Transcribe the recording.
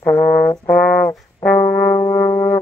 (no speech)